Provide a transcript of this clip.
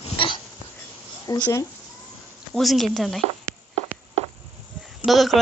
옷은? 옷은 괜찮아. 너가.